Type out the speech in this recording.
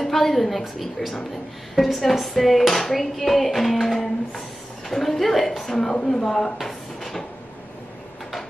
I'll probably do it next week or something. We're just gonna say freak it and we're gonna do it. So I'm gonna open the box.